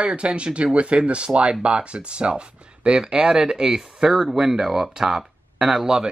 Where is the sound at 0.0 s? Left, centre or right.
Right.